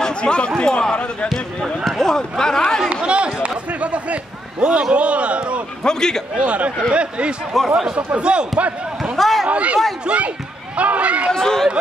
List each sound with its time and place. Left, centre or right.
0.0 s chatter: left
0.6 s speech: left
1.9 s a sound: centre
2.1 s speech: centre
2.9 s a sound: right
5.9 s a man's voice: centre
6.3 s a man's voice: right
7.5 s speech: centre
7.9 s a man's voice: right
8.5 s speech: right
9.1 s a sound: centre
9.5 s speech: right
11.3 s speech: centre